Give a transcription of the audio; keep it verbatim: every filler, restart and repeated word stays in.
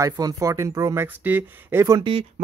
IPhone fourteen pro ম্যাক্সটি। এই ফোনটি।